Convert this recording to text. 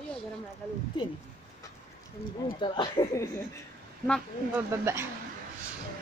Io caramella, tieni. Buttala. Ma vabbè.